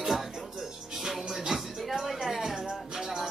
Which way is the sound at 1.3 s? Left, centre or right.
Centre.